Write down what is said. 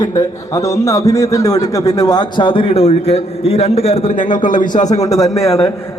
ഉണ്ട്. അതൊന്ന് അഭിനയത്തിന്റെ ഒഴുക്ക്, പിന്നെ വാക്ചാതുരിയുടെ ഒഴുക്ക്. ഈ രണ്ട് കാര്യത്തിലും ഞങ്ങൾക്കുള്ള വിശ്വാസം കൊണ്ട് തന്നെയാണ്.